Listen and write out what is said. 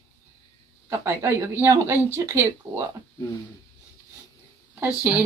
Koj pais koj yuav pib nyob koj yeej tsis qhia kuv. Tab sis.